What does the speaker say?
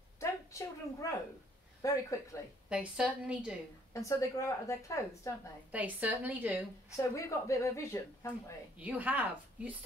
Don't children grow very quickly? They certainly do. And so they grow out of their clothes, don't they? They certainly do. So we've got a bit of a vision, haven't we? You have. You